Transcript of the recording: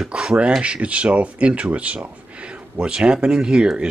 To crash itself into itself. What's happening here is